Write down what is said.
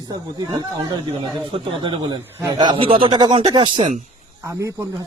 প্রতি কাউন্টার দিবেন না, সত্য কথাটা বলেন। আপনি কত টাকা কন্ট্যাক্টে আসছেন? আমি 15।